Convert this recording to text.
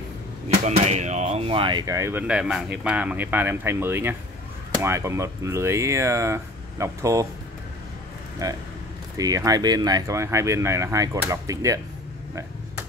Thì con này nó ngoài cái vấn đề màng HEPA em thay mới nhá. Ngoài còn một lưới lọc thô. Đấy. Thì hai bên này, các bạn, hai bên này là hai cột lọc tĩnh điện. Đấy.